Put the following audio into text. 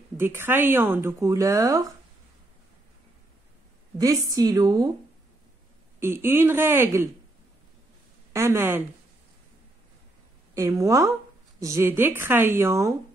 Des crayons de couleur, des stylos et une règle. Amel. Et moi, j'ai des crayons.